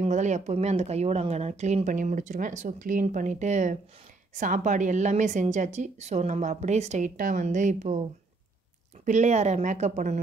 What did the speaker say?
எப்போவுமே அந்த கையோடு அங்கே நான் க்ளீன் பண்ணி முடிச்சிருவேன். ஸோ க்ளீன் பண்ணிவிட்டு சாப்பாடு எல்லாமே செஞ்சாச்சு. ஸோ நம்ம அப்படியே ஸ்ட்ரைட்டாக வந்து இப்போது பிள்ளையாரை மேக்கப் பண்ணணும்.